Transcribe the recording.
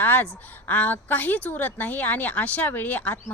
आज काहीच उरत नाही आणि अशा वेळी.